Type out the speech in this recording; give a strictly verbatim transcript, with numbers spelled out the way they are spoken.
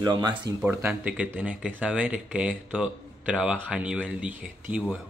Lo más importante que tenés que saber es que esto trabaja a nivel digestivo, es